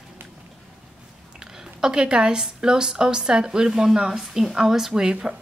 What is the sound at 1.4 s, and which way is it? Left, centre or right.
A woman's voice, centre.